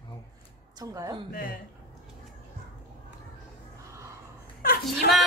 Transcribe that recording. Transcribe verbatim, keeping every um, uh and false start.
전가요? 네. 기만.